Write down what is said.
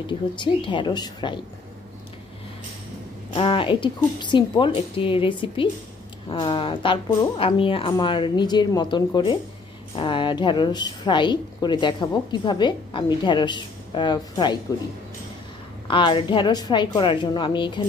এটি হচ্ছে ঢ্যাঁড়স ফ্রাই। এটি খুব সিম্পল একটি রেসিপি, তারপরও আমি আমার নিজের মতন করে ঢ্যাঁড়স ফ্রাই করে দেখাবো কিভাবে আমি ঢ্যাঁড়স ফ্রাই করি। আর ঢ্যাঁড়স ফ্রাই করার জন্য আমি এখানে